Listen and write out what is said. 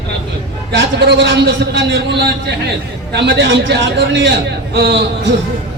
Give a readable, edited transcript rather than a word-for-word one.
त्याचबरोबर अंधश्रद्धा निर्मूलनाचे आहेत, त्यामध्ये आमचे आदरणीय.